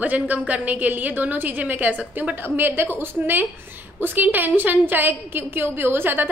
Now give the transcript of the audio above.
वजन कम करने के लिए, दोनों चीज़ें मैं कह सकती हूँ। बट देखो उसने उसकी इंटेंशन चाहे क्यों भी हो, वो चाहता था।